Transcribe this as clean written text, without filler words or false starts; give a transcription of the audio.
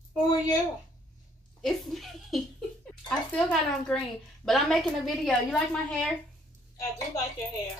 Who are you? It's me. I still got on green, but I'm making a video. You like my hair? I do like your hair.